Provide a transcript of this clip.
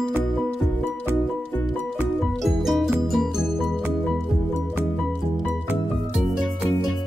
(no speech)